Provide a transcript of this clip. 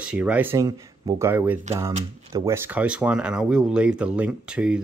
Racing. We'll go with the West Coast one, and I will leave the link to